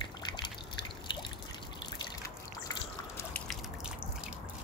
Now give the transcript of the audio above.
(no speech)